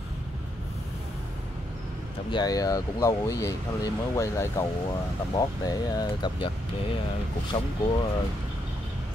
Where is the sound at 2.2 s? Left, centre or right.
Centre.